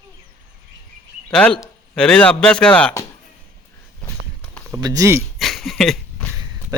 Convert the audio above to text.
चल घरी जा, अभ्यास करा. पबजी.